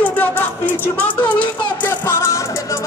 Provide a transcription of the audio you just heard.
O meu grafite, mando em qualquer parada.